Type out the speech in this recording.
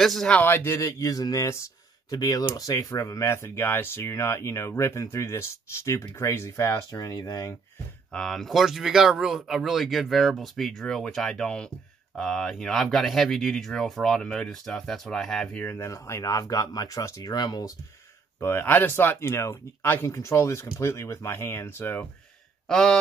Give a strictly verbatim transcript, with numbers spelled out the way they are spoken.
This is how I did it using this to be a little safer of a method, guys, so you're not, you know, ripping through this stupid crazy fast or anything. Um, of course, if you got a real, a really good variable speed drill, which I don't, uh, you know, I've got a heavy duty drill for automotive stuff. That's what I have here. And then, you know, I've got my trusty Dremels. But I just thought, you know, I can control this completely with my hand. So, uh,